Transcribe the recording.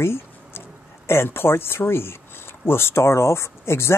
And part 3 will start off exactly.